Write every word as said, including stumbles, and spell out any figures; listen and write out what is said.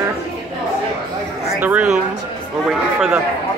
It's the room. We're waiting for the